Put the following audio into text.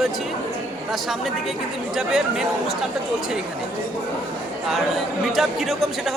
রয়েছি, তার সামনের দিকে কিন্তু মিটআপের মেন অনুষ্ঠানটা চলছে এখানে। আর মিট আপ কীরকম সেটা।